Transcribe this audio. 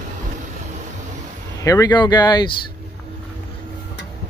Here we go, guys.